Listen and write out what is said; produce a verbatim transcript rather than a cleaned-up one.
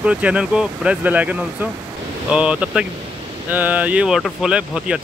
करो चैनल को, press bell icon also. और तब तक ये वाटरफॉल है बहुत ही अच्छा।